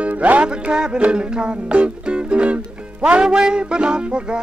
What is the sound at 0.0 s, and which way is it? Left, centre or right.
Music, right.